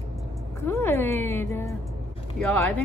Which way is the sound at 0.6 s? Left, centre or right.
Centre.